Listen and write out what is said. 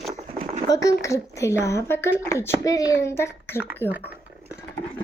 Bakın kırık değil ha. Bakın hiçbir yerinde kırık yok.